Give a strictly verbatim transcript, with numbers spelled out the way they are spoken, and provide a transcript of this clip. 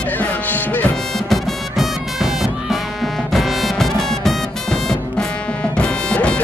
Aaron Smith.